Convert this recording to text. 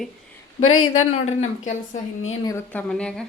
ಬರೀ ಇದ ನೋಡ್ರಿ ನಮ್ಮ ಕೆಲಸ, ಇನ್ನೇನಿರುತ್ತ ಮನ್ಯಾಗ.